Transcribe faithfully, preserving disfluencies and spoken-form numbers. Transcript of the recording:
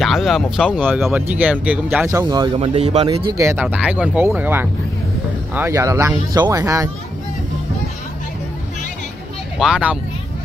Chở một số người rồi bên chiếc ghe bên kia cũng chở số người, rồi mình đi bên cái chiếc ghe tàu tải của anh Phú nè các bạn. Đó, giờ là lăn số hai mươi hai. Quá đông.